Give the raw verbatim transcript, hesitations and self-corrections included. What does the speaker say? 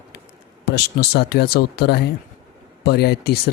प्रश्न सातव्याचं उत्तर आहे पर्याय तिसरा.